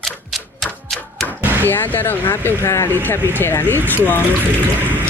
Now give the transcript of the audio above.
ဒီကကြတော့ငါးပြုတ်ထားတာလေးထပ်ပြီးထည့်တာလေချိုအောင်လို့ဆိုပြီးတော့။